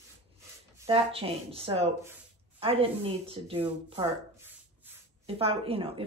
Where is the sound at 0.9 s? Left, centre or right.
Centre.